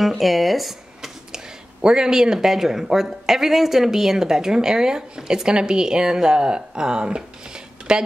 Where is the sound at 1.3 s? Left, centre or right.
Centre.